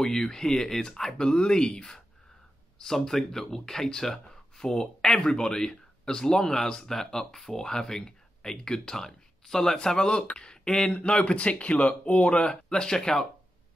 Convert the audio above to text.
You here is, I believe, something that will cater for everybody as long as they're up for having a good time. So let's have a look. In no particular order, let's check out.